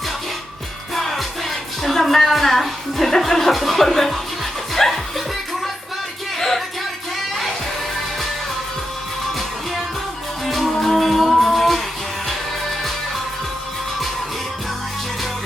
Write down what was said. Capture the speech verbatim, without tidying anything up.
ฉันจำได้แล้วนะฉันจะสลับทุกคนเลย